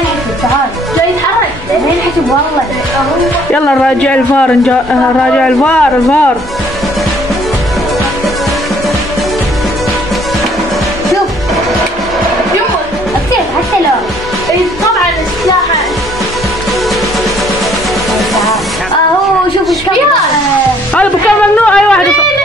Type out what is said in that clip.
ينحسب، تعال. جاي يتحرك. ما ينحسب والله. يلا نراجع الفار، نراجع الفار. شوف. يمه. اكتب حتى لو. اي طبعا السلاحة. تعال. هو شوف ايش كان. هذا بكان ممنوع اي واحد.